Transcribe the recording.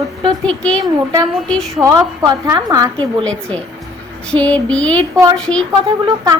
ছোট্ট থেকে মোটামুটি সব কথা মাকে বলেছে। সে বিয়ের পর সেই কথাগুলো।